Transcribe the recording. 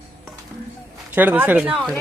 ছেড়ে দে, ছেড়ে দে।